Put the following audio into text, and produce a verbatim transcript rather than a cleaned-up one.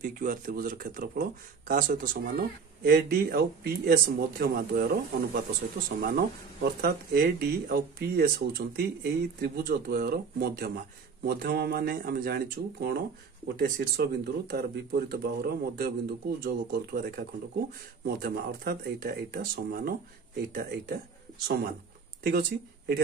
P Q R ତ୍ରିଭୁଜର କ୍ଷେତ୍ରଫଳ କାହା ସହିତ ସମାନ? ଏ ଡି ଆଉ ପି ଏସ୍ ମଧ୍ୟମା ଦ୍ୱୟର ଅନୁପାତ ସହିତ ସମାନ। ଅର୍ଥାତ୍ ଏ ଡି ଆଉ ପି ଏସ୍ ହେଉଛନ୍ତି ଏଇ ତ୍ରିଭୁଜ ଦ୍ୱୟର ମଧ୍ୟମା। ମଧ୍ୟମା ମାନେ ଆମେ ଜାଣିଛୁ କ'ଣ? ଗୋଟିଏ ଶୀର୍ଷ ବିନ୍ଦୁରୁ ତାର ବିପରୀତ ବାହୁର ମଧ୍ୟ ବିନ୍ଦୁକୁ ଯୋଗ କରୁଥିବା ରେଖାଖଣ୍ଡକୁ ମଧ୍ୟମା। ଅର୍ଥାତ୍ ଏଇଟା ଏଇଟା ସମାନ, ଏଇଟା ଏଇଟା ସମାନ। ଠିକ ଅଛି। ଏଇଠି।